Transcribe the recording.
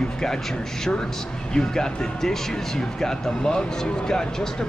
You've got your shirts, you've got the dishes, you've got the mugs, you've got just